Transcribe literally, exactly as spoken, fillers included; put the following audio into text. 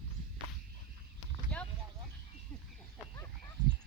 Yep.